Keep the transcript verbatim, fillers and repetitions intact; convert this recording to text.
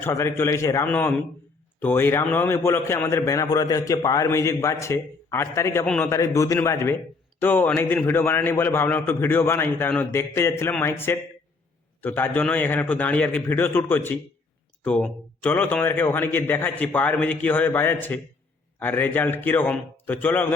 ছ তারিখ চলে গেছে রামনবমী। তো এই রামনবমী উপলক্ষে আমাদের বেনাপুরাতে হচ্ছে পাওয়ার মিউজিক বাজছে। আট তারিখ এবং ন তারিখ দুদিন বাজবে। তো অনেকদিন ভিডিও বানানি বলে ভাবলাম একটু ভিডিও বানাই, তাই জন্য দেখতে যাচ্ছিলাম মাইক সেট। তো তার জন্য এখানে একটু দাঁড়িয়ে আর কি ভিডিও শ্যুট করছি। তো চলো তোমাদেরকে ওখানে গিয়ে দেখাচ্ছি পাওয়ার মিউজিক কীভাবে বাজাচ্ছে আর রেজাল্ট কীরকম। তো চলো একদম।